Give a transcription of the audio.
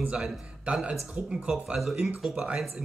Sein. Dann als Gruppenkopf, also in Gruppe 1 in